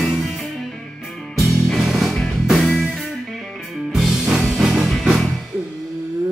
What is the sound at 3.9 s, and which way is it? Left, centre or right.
Music, centre.